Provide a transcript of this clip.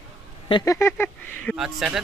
আজ স্যাটারডে।